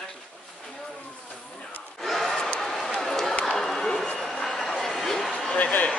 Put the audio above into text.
Hey, hey.